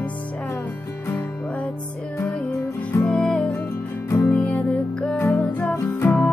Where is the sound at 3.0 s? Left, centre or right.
Centre.